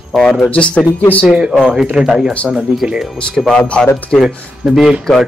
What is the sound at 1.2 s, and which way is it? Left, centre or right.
Speech, right.